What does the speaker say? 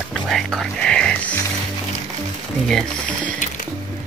Dua ekor guys. Ini guys.